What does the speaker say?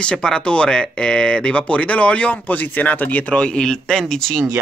Il separatore dei vapori dell'olio posizionato dietro il tendicinghia.